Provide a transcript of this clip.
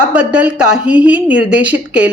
याबद्दल काहीही निर्देशित केलं.